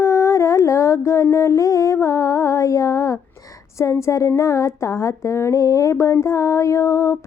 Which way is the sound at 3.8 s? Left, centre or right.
Left.